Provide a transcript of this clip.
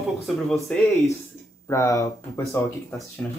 Um pouco sobre vocês, para o pessoal aqui que está assistindo a gente.